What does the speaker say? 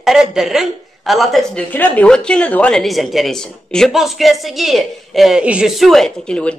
ara d-rren à la tête de club i wakken ad uɣalen les intérêts-nsen. Je pense que ass-agi, et je souhaite, akken Weldi